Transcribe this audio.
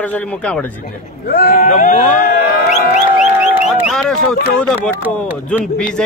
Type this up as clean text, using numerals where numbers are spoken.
म कहाँबाट जित्ने? र म 1814 भोटको जुन विजय।